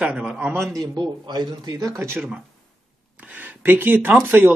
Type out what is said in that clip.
Tane var. Aman diyeyim, bu ayrıntıyı da kaçırma. Peki tam sayı